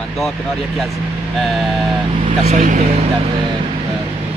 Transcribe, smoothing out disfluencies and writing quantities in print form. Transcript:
کنار یکی از کسایی که در.